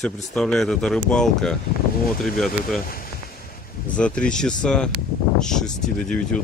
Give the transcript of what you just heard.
Все представляет эта рыбалка. Вот, ребят, это за 3 часа с 6 до 9.